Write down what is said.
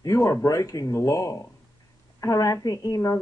You are breaking the law. Harassing emails.